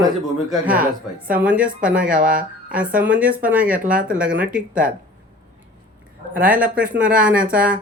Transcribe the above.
भूमिका घ्यायलाच पाहिजे. समंजसपणा घ्यावा आणि समंजसपणा घेतला तर लग्न टिकतात. राहिला प्रश्न राहण्याचा.